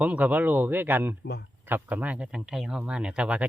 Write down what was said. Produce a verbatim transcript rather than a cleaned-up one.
ผมก็บ่รู้คือกัน บ่ ครับก็มาก็ทางไทยเฮามาเนี่ยแต่ว่าเขา